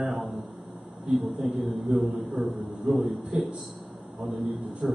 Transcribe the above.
People thinking in the middle of the earth, it was really pits underneath the church.